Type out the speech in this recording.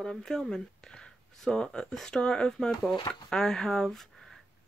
What I'm filming. So at the start of my book I have